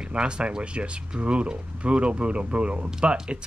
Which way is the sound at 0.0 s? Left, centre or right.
Right.